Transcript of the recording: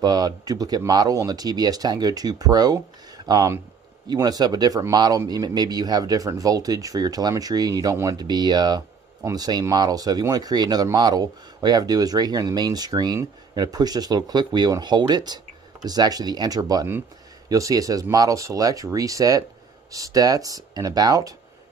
Duplicate model on the TBS Tango 2 Pro. You want to set up a different model. Maybe you have a different voltage for your telemetry and you don't want it to be on the same model. So if you want to create another model, all you have to do is right here in the main screen, you're going to push this little click wheel and hold it. This is actually the enter button. You'll see it says model select, reset, stats, and about.